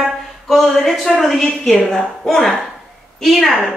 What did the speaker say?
Codo derecho, rodilla izquierda. Una. Inhalo.